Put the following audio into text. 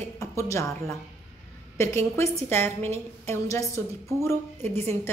Appoggiarla, perché in questi termini è un gesto di puro e disinteressato.